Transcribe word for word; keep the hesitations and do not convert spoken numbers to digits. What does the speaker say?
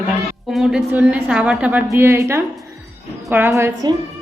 কোমরের জন্যে সাবার টাবার দিয়ে এটা করা হয়েছে।